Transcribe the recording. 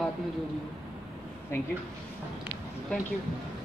हाथ में जो भी हो। Thank you. Thank you.